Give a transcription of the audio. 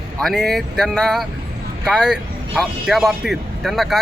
आणि त्यांना काय त्या बाबतीत त्यांना काय.